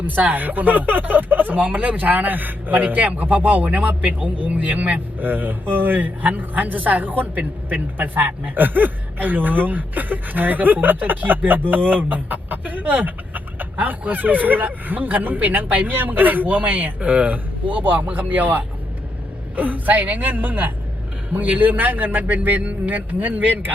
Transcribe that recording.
มซ่าเลยคนเราสมองมันเริ่มช้านะมันได้แก้มกับเผาๆวันนี้มาเป็นองค์องค์เลี้ยงไหม เออ เฮ้ยหันซ่าๆคือคนเป็นประสาทไหมไอ้หลงใช่ครับผมจะคิดแบบเดิมนะเออเอาก็สู้ๆละมึงขันมึงเป็นนังไปเมียมึงก็ได้ผัวไหมอ่ะ เออ กูก็บอกมึงคำเดียวอ่ะใส่ในเงินมึงอ่ะ มึงอย่าลืมนะเงินมันเป็นเวรเงินเวรกรรม